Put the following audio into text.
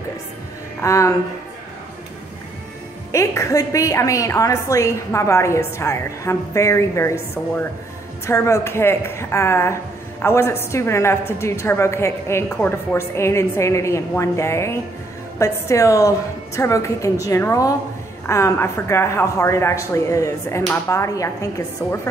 It could be. I mean, honestly, my body is tired. I'm very, very sore. Turbo Kick, I wasn't stupid enough to do Turbo Kick and Core de Force and Insanity in one day, but still, Turbo Kick in general, I forgot how hard it actually is, and my body, I think, is sore from